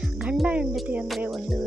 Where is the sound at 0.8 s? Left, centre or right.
Centre.